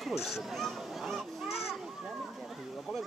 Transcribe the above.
苦労してる。ごめん。